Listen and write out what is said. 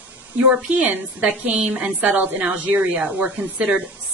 Europeans that came and settled in Algeria were considered